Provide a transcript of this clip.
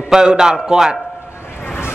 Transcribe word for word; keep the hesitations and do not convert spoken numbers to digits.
ពៅដល់គាត់។